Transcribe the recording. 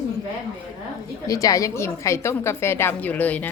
ยายจ๋ายังอิ่มไข่ต้มกาแฟดำอยู่เลยนะ